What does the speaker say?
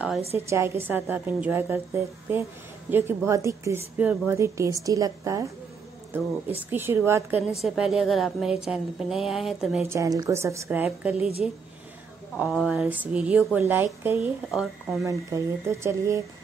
और इसे चाय के साथ आप इंजॉय कर सकते हैं, जो कि बहुत ही क्रिस्पी और बहुत ही टेस्टी लगता है। तो इसकी शुरुआत करने से पहले अगर आप मेरे चैनल पर नए आए हैं तो मेरे चैनल को सब्सक्राइब कर लीजिए और इस वीडियो को लाइक करिए और कमेंट करिए। तो चलिए।